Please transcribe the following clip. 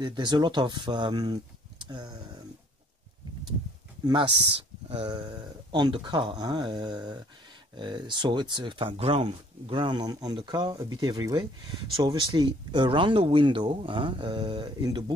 There's a lot of mass on the car, so it's ground on the car a bit everywhere. So obviously around the window, in the boot.